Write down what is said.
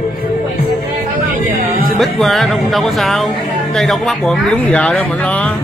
Xe buýt qua đâu có sao. Đây đâu có bắt buộc đi đúng giờ đâu mà lo.